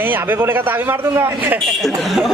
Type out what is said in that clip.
नहीं, अभी बोलेगा तो अभी मार दूंगा।